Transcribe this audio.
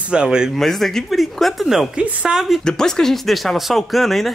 Mas isso aqui por enquanto não. Quem sabe, depois que a gente deixar ela só o cano aí, né?